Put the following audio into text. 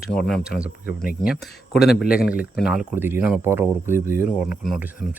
உடனே நம்ம channel subscribe பண்ணிக்கோங்க. கூட இந்த bell icon click பண்ணி ஆல் கொடுத்துட்டீங்கன்னா நம்ம போடுற ஒரு புதிய புதிய உடனுக்கு நோட்டீஸ்.